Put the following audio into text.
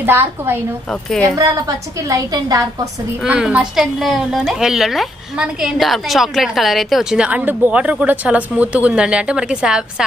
Dark wine. ఎమరాల పచ్చకి light and dark వస్తుంది. మనకి mustard లోనే ఎల్లోనే మనకి dark chocolate colour అయితే వచ్చింది. అండ్ బార్డర్ కూడా చాలా స్మూత్ గా ఉందండి. అంటే మనకి.